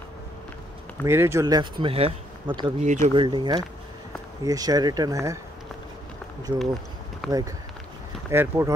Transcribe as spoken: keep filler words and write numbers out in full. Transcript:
मेरे जो लेफ़्ट में है, मतलब ये जो बिल्डिंग है, ये शेरेटन है, जो लाइक एयरपोर्ट।